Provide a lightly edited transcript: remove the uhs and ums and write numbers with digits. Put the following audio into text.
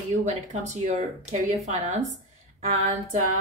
You when it comes to your career finance. And